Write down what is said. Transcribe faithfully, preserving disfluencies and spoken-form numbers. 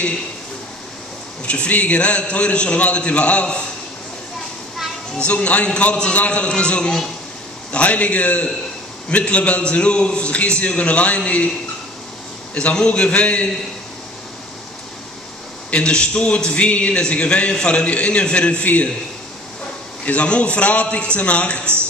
איך האב שוין פריער גערעדט, תורה שלמדתי באף. מיר זאגן איין קורצע זאך, וועל איך נאר זאגן, די הייליגע מיטעלע בעלזער רב, זכותו יגן עלינו, איז אמאל געווען אין די שטאט ווין, איז ער געווען פאר אן ענין פון רפואה. איז אמאל פרייטאג צונאכטס.